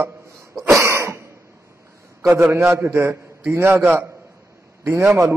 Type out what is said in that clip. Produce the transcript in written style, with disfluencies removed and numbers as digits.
ကဒရညဖြစ်တယ်။ ဒီညမှာ။